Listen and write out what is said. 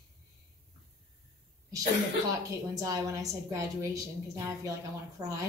I shouldn't have caught Caitlin's eye when I said graduation, because now I feel like I want to cry.